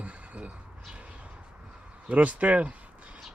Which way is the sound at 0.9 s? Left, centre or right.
Right.